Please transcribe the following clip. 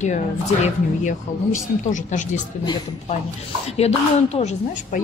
В деревню уехал. Ну, мы с ним тоже тождественны в этом плане. Я думаю, он тоже, знаешь, поехал.